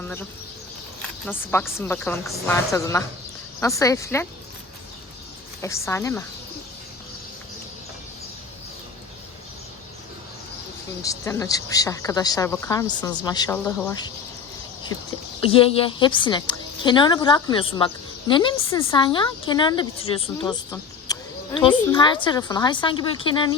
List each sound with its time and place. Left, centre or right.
1.3 s a woman's voice: centre
5.6 s a woman's voice: centre
11.0 s a woman's voice: centre
15.4 s a woman's voice: centre